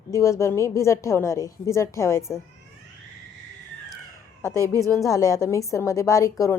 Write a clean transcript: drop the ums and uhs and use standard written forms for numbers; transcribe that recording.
दिवसभर मी भिजत ठेवणार आहे. भिजत ठेवायचं. आता हे भिजवून झालं आहे. आता मिक्सरमध्ये बारीक करून.